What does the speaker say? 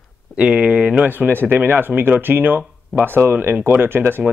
No es un STM nada, es un micro chino basado en Core 8050.